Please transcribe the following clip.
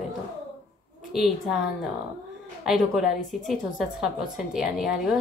კი, ძალიან აი როგორ არის იცით, 29%-იანი არისო.